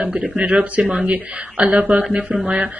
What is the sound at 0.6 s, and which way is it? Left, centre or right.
Speech, right.